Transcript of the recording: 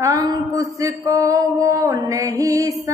अंकुश को वो नहीं।